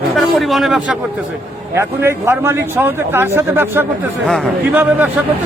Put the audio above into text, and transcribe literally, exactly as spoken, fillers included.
তারা পরিবহনের ব্যবসা করতেছে। এখন এই ঘর মালিক সহজে কার সাথে ব্যবসা করতেছে, কিভাবে ব্যবসা করতেছে।